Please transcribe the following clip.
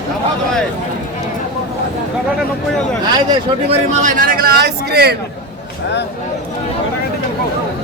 এই যে শঠিবাড়ি মালাই নারিকেল আইসক্রিম।